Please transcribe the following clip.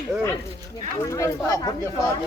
เออ คนจะฟ้า